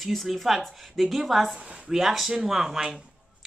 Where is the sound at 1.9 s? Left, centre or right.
Centre.